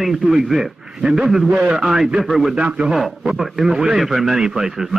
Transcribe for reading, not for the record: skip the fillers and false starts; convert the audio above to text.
Things to exist. And this is where I differ with Dr. Hall. Well, we differ in many places,